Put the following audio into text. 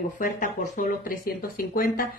En oferta por solo 350.